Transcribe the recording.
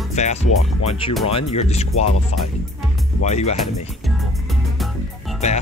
Fast walk. Once you run, you're disqualified. Why are you ahead of me? Fast.